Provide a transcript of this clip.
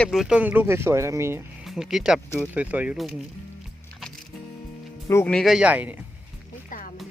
ก็บดูต้นลูกสวยๆนะมีเมื่อกี้จับดูสวยๆอยู่ลูกนี้ ลูกนี้ก็ใหญ่เนี่ย นี่ตามัน